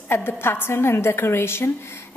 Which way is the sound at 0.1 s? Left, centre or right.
Left.